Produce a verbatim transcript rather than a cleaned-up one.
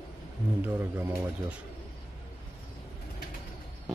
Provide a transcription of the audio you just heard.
Недорого, молодежь.